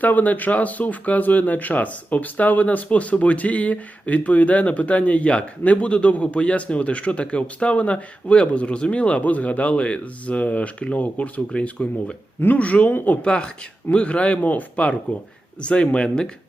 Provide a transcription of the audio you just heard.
Обставина часу вказує на час. Обставина способу дії відповідає на питання "як". Не буду довго пояснювати, що таке обставина. Ви або зрозуміли, або згадали з шкільного курсу української мови. Nous jouons au parc. Ми граємо в парку. Займенник.